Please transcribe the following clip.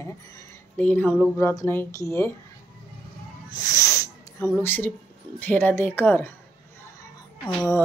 लेकिन हम लोग व्रत नहीं किए, हम लोग सिर्फ फेरा देकर और।